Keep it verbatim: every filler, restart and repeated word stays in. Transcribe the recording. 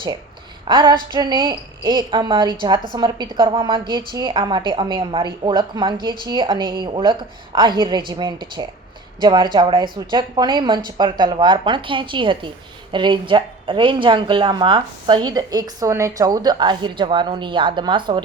છે. આ રાષ્ટ્રને એ અમારી જાત સમર્પિત કરવા માંગીએ છીએ. આ માટે અમે અમારી ઓળખ માંગીએ છીએ અને એ ઓળખ આહિર રેજિમેન્ટ છે. જવાહર ચાવડાએ સૂચકપણે મંચ પર તલવાર પણ ખેંચી હતી. રેજાંગલામાં શહીદ એકસો ને ચૌદ આહિર જવાનોની યાદમાં શૌર્ય.